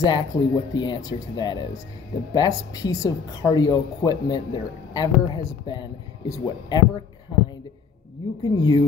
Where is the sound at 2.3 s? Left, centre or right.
Centre.